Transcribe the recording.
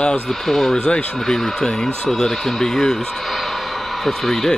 Allows the polarization to be retained so that it can be used for 3D.